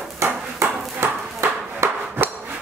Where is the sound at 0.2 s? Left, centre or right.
Right.